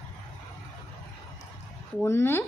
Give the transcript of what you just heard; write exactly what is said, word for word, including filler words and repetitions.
ஒன்று.